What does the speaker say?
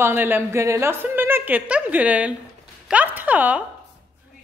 Բան էլ եմ գրել, ասում մենակ էդ եմ գրել։ Կարդա։